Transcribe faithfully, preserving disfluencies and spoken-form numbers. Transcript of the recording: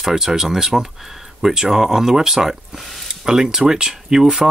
Photos on this one, which are on the website, a link to which you will find.